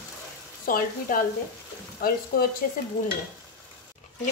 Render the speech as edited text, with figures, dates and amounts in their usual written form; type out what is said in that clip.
Salt भी डाल दें और इसको अच्छे से भून लें। ये।